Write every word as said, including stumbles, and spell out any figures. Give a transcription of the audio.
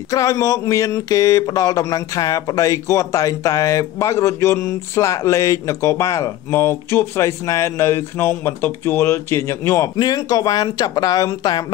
ក្រោយមកមានគេផ្ដល់ដំណឹងថាប្តីគាត់តែងតែបើករថយន្តស្លាកលេខនគរបាលមកជួបស្រីស្នេហ៍នៅក្នុងបន្ទប់ជួលជាញឹកញាប់។ នាងក៏បានចាប់ផ្ដើមតាម